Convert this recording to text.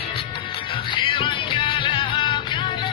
أخيرا قالها.